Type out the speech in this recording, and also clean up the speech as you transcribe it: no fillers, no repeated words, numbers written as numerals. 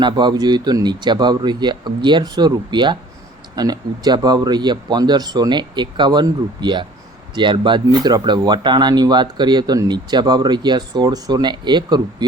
ભાવ જોઈએ તો નીચા ભાવ રહ્યા 1100 રૂપિયા અને ઊંચા ભાવ રહ્યા 1551 રૂપિયા. ત્યારબાદ મિત્રો, આપણે વટાણાની વાત કરીએ તો નીચા ભાવ રહ્યા 1601 રૂપિયા.